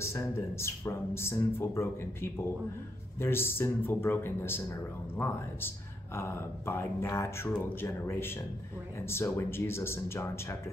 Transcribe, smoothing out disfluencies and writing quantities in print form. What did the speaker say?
Descendants from sinful, broken people, there's sinful brokenness in our own lives by natural generation. Right. And so when Jesus in John chapter